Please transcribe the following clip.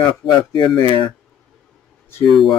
Enough left in there to